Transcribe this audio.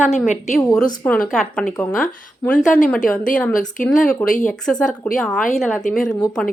மெட்டி ஒரு ஸ்பூன் அளவுக்கு ஆட் பண்ணிக்கோங்க. முல்தானி மட்டி வந்து நம்மளுக்கு ஸ்கின்ல இருக்கக்கூடிய எக்ஸஸாக இருக்கக்கூடிய ஆயில் எல்லாத்தையுமே ரிமூவ் பண்ணி.